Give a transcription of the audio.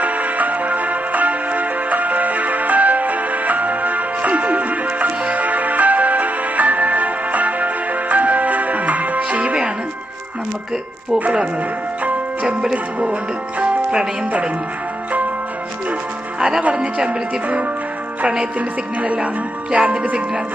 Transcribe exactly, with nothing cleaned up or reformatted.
ആ, ഷീബയാണ് നമുക്ക് പൂക്കൾ തന്നത്. ചെമ്പരത്തി പൂ കൊണ്ട് പ്രണയം തുടങ്ങി. ആരാ പറഞ്ഞ ചെമ്പരത്തി പൂ പ്രണയത്തിന്റെ സിഗ്നലല്ലാന്ന്, ഭ്രാന്തിന്റെ സിഗ്നലാണ്?